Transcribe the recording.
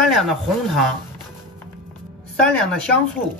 3两的红糖，3两的香醋。